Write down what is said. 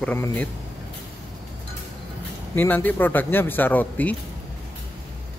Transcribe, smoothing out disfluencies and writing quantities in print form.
Per menit. Ini nanti produknya bisa roti.